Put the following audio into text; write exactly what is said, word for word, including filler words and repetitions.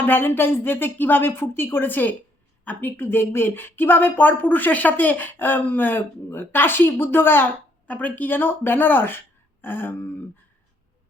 Valentine's ডেতে কীভাবে ফুর্তি করেছে আপনি একটু দেখবেন, কিভাবে পরপুরুষের সাথে কাশী, বুদ্ধগয়া, তারপরে কী যেন বেনারস।